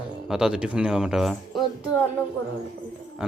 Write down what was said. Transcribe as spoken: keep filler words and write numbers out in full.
ఆ తర్వాత టిఫిన్ తినమంటావా? వద్దు, అన్నం కూర వండుకుంటా.